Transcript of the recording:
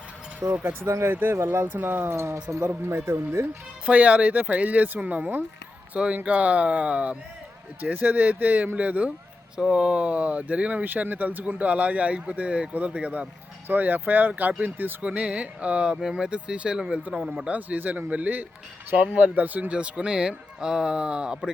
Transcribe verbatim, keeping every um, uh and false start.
So ఖచ్చితంగా అయితే వెళ్ళాల్సిన సందర్భం అయితే ఉంది. ఎఫ్ఐఆర్ అయితే ఫైల్ చేసి ఉన్నాము. సో ఇంకా చేసేది అయితే ఏం లేదు. సో జరిగిన విషయాన్ని తలుచుకుంటూ అలాగే ఆగిపోతే కుదరదు కదా. సో ఎఫ్ఐఆర్ కాపీని తీసుకొని ఆ, మేమైతే శ్రీశైలం వెళ్తున్నాం అనమాట. శ్రీశైలం వెళ్ళి స్వామివారి దర్శనం చేసుకుని ఆ, అప్పటికి.